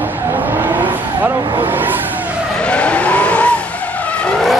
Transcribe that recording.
Haro.